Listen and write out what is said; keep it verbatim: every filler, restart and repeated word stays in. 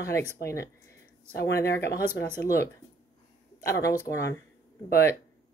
How to explain it. So I went in there, I got my husband. I said, look, I don't know what's going on, but